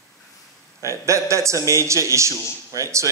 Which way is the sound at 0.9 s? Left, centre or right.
Right.